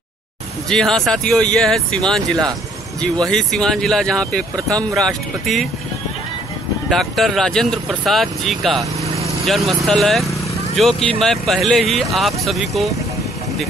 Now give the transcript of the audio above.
जी हाँ साथियों, ये है सीवान जिला। जी वही सीवान जिला जहाँ पे प्रथम राष्ट्रपति डॉक्टर राजेंद्र प्रसाद जी का जन्म स्थल है, जो कि मैं पहले ही आप सभी को।